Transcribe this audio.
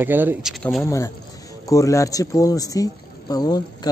Akalar, ichki tomon mana. Ko'rilarchi, полностью balon.